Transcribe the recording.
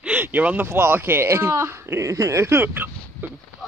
You're on the floor, Katie. Oh.